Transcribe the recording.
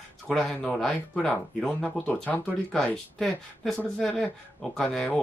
そこら辺のライフプラン、いろんなことをちゃんと理解して、で、それぞれお金を